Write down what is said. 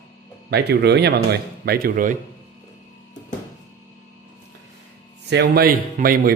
7,5 triệu nha mọi người, 7,5 triệu. Xiaomi Mi.